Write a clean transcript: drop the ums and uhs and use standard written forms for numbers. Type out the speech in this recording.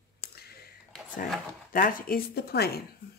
So that is the plan.